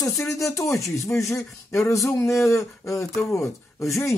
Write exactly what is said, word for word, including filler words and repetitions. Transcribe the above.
Сосредоточьтесь, вы же разумная это вот, женщина.